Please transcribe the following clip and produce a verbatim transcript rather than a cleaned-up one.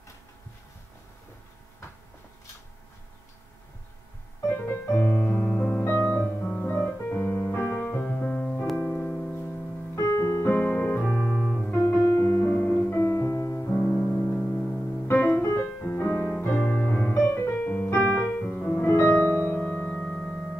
(no speech)